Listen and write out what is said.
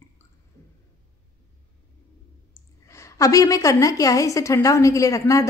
अभी हमें करना क्या है, इसे ठंडा होने के लिए रखना है।